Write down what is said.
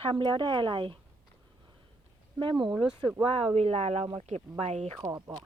ทำแล้วได้อะไร แม่หมูรู้สึกว่าเวลาเรามาเก็บใบขอบออก